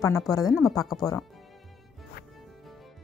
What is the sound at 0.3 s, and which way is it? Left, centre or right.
Speech, centre.